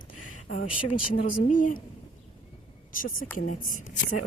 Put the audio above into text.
Що він ще не розуміє, що це кінець. Це